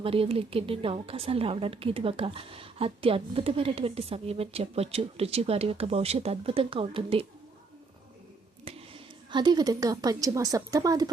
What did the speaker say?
మర్యాదలు, ఇంకెన్నెన్నో అవకాశాలు రావడానికి ఇది ఒక అత్యద్భుతమైనటువంటి సమయం అని చెప్పొచ్చు. వృశ్చిక వారి యొక్క భవిష్యత్తు అద్భుతంగా ఉంటుంది. అదేవిధంగా పంచమ సప్తమాధిపతి.